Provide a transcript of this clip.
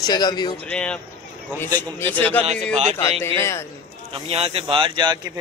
नीचे का व्यू घूम रहे हैं, घूमते घूमते नीचे का भी व्यू दिखाते हैं ना यार। हम यहाँ से बाहर जाके।